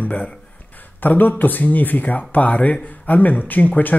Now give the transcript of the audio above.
Tradotto significa pare almeno 500.